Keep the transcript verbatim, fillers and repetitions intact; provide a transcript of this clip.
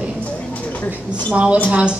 Smallwood House.